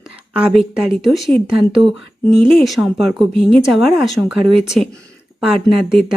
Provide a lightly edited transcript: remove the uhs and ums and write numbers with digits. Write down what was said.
আবেগতাড়িত সিদ্ধান্ত নিলে সম্পর্ক ভেঙে যাওয়ার আশঙ্কা রয়েছে। পার্টনারদের।